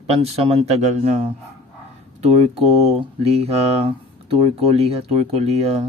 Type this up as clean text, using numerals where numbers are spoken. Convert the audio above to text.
Pansamantagal na. Turko, liha, Turko, liha, Turko, liha.